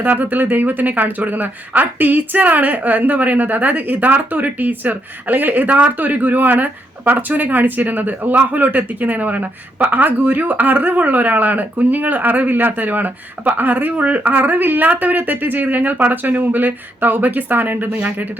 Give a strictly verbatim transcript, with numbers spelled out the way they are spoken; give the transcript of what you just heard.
യഥാർത്ഥത്തിൽ ദൈവത്തിനെ കാണിച്ചു കൊടുക്കുന്നത്. ആ ടീച്ചറാണ് എന്താ പറയുന്നത്, അതായത് യഥാർത്ഥ ഒരു ടീച്ചർ അല്ലെങ്കിൽ യഥാർത്ഥ ഒരു ഗുരുവാണ് പടച്ചോനെ കാണിച്ചിരുന്നത്, അള്ളാഹുലോട്ട് എത്തിക്കുന്നതെന്ന് പറയുന്നത്. അപ്പൊ ആ ഗുരു അറിവുള്ള ഒരാളാണ്, കുഞ്ഞുങ്ങൾ അറിവില്ലാത്തവരുമാണ്. അപ്പൊ അറിവുള്ള അറിവില്ലാത്തവരെ തെറ്റ് ചെയ്ത് കഴിഞ്ഞാൽ പടച്ചോന്റെ മുമ്പിൽ തൗബയ്ക്ക് സ്ഥാനമുണ്ടെന്ന് ഞാൻ കേട്ടിട്ടുണ്ട്.